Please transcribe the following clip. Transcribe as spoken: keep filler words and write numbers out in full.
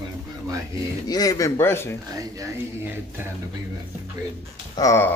My head. You ain't been brushing. I, I ain't had time to be with the bed. Oh.